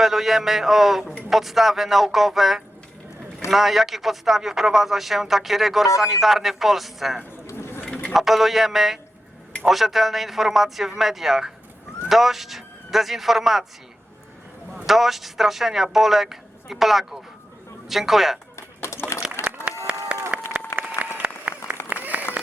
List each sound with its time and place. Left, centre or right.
0.0 s speech: centre
7.5 s a sound: left
8.1 s speech: centre
14.8 s speech: centre
18.5 s typing: left
19.9 s a sound: right
20.3 s applause: right
20.7 s applause: left
21.5 s applause: centre
22.0 s applause: right